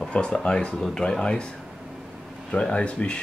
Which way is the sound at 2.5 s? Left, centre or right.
Left.